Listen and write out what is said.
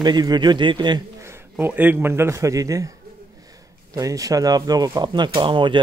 मेरी वीडियो देख रहे हैं वो एक बंडल ख़रीदें तो इंशाल्लाह आप लोगों का अपना काम हो जाए।